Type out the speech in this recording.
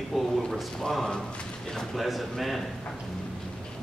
People will respond in a pleasant manner.